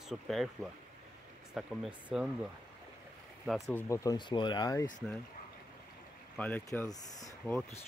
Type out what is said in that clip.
Supérflua está começando a dar seus botões florais, né? Olha aqui os outros.